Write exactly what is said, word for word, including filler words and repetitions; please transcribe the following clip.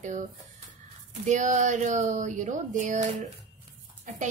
uh, their, uh, you know, their attention.